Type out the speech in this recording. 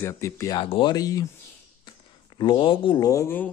A TPA agora e logo, logo.